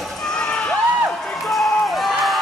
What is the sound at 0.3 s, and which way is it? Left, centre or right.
Crowd, centre.